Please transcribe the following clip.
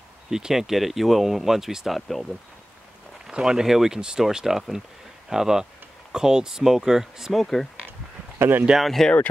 If you can't get it, you will once we start building. So under here we can store stuff and have a cold smoker. And then down here we're